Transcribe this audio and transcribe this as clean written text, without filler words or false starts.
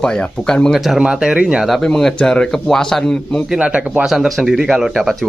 Apa ya, bukan mengejar materinya, tapi mengejar kepuasan. Mungkin ada kepuasan tersendiri kalau dapat.